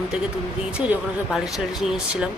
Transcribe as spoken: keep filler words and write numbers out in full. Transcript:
থেকে তুলে দিয়েছি, যখন সব বালিশ টালিশ নিয়ে এসেছিলাম।